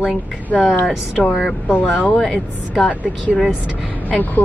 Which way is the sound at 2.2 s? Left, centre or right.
Centre.